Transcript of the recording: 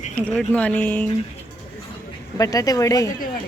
Good morning. बटाटे वडे.